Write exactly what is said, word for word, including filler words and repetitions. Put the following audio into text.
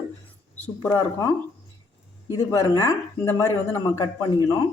சூப்பராக இருக்கும். இது பாருங்கள், இந்த மாதிரி வந்து நம்ம கட் பண்ணிக்கணும்.